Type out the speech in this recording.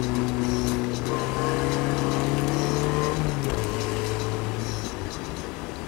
(no speech)